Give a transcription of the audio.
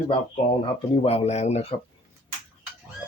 วาล์วกรองนะครับ ตัวนี้วาล์วแรงนะครับ